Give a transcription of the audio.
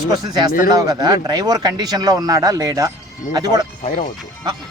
Questions వేస్తున్నావు కదా, driver కండిషన్లో ఉన్నాడా లేడా అది కూడా. ఫైర్ అవ్వద్దు.